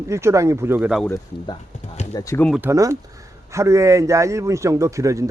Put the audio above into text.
일조량이 부족이라고 그랬습니다. 자, 이제 지금부터는 하루에 이제 1분 정도 길어진다.